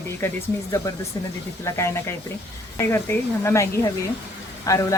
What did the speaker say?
कधीच मी जबरदस्तीनं देते तिला काय ना काहीतरी. काय करते, ह्यांना मॅगी हवी आहे, आरवला.